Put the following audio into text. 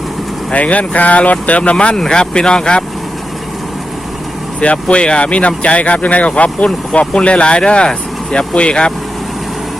ให้เงินค่ารถเติมน้ำมันครับ พี่น้องครับ เสี่ยปุ้ยก็มีน้ำใจครับยังไงก็ขอบคุณขอบคุณหลายๆเด้อเสี่ยปุ้ยครับ